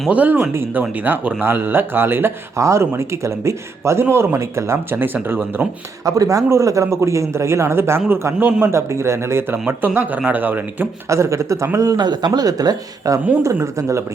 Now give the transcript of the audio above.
முதல் வண்டி இந்த வண்டி தான். ஒரு நாளில் காலையில் 6 மணிக்கு கிளம்பி 11 மணிக்கெல்லாம் சென்னை சென்ட்ரல் வந்துடும். அப்படி பெங்களூரில் கிளம்பக்கூடிய இந்த ரயிலானது பெங்களூர் கண்டோன்மெண்ட் அப்படிங்கிற நிலையத்தில் மட்டும்தான் கர்நாடகாவில் நிற்கும். அதற்கடுத்து தமிழகத்தில் 3 நிறுத்தங்கள்.